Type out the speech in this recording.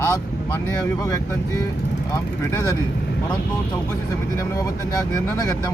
आज माननीय विभाग आयुक्तांची आमची भेट झाली, परंतु चौकशी समिती नेमण्याबाबत त्यांनी आज निर्णय न घेतल्यामुळे.